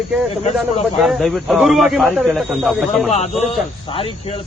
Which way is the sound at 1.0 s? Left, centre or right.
Centre.